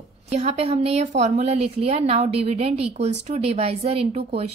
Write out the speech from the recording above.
यहाँ पे हमने ये फॉर्मूला लिख लिया। Now dividend equals to divisor into quotient.